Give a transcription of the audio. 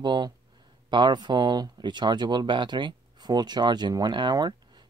Powerful rechargeable battery, full charge in 1 hour.